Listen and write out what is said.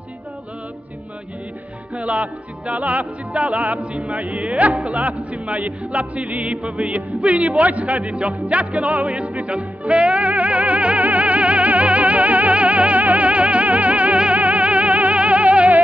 Да лапти мои, лапти да лапти да лапти мои, эх, лапти мои, лапти липовые, вы не бойтесь ходить, дядька новые сплетет.